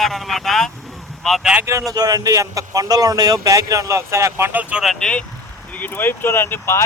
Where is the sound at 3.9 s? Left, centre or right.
Right.